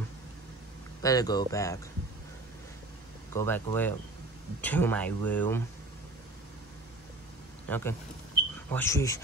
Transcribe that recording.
Better go back. Go back where? To my room. Okay. Watch this.